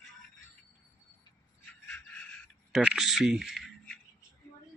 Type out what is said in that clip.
Taxi.